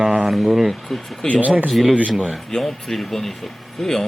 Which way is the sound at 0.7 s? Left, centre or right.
Centre.